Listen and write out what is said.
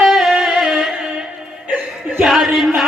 যার।